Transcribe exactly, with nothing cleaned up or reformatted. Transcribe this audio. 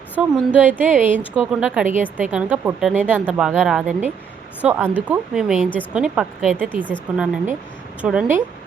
So ముందు అయితే వేయించుకోకుండా కడిగేస్తే కనుక పొట్టు అనేది అంత బాగా రాదండి. సో అందుకు మేము వేయించేసుకొని పక్కకైతే తీసేసుకున్నానండి. చూడండి.